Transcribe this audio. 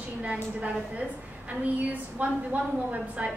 Machine learning developers, and we used the One More website.